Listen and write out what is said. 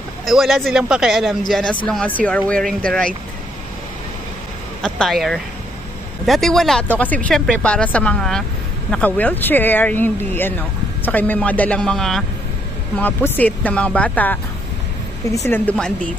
Ay, wala silang pakialam dyan as long as you are wearing the right attire. Dati wala to kasi syempre para sa mga naka-wheelchair, hindi ano, saka may mga dalang mga pusit na mga bata, pwede silang dumaan dito.